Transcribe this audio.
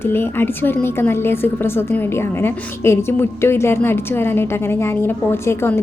അടിച്ചു വരുന്നതൊക്കെ നല്ല സുഖപ്രസവത്തിന് വേണ്ടി. അങ്ങനെ എനിക്ക് മുറ്റവും ഇല്ലായിരുന്നു അടിച്ചു വരാനായിട്ട്. അങ്ങനെ ഞാനിങ്ങനെ പോച്ചയൊക്കെ വന്ന്.